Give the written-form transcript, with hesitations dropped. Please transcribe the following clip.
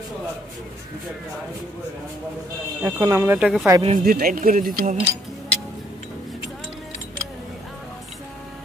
এখন আমরা এটাকে 5 রিং দিয়ে টাইট করে দিতে হবে।